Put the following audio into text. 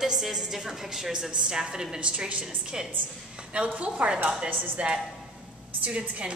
This is different pictures of staff and administration as kids. Now the cool part about this is that students can